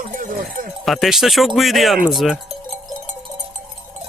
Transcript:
Ateş de çok büyüdü yalnız be.